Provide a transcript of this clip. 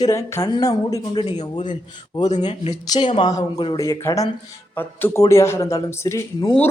கண்ணை மூடிக்கொண்டு நீங்கள் ஓதுங்க. நிச்சயமாக உங்களுடைய கடன் 10 கோடியாக இருந்தாலும் சரி, 100.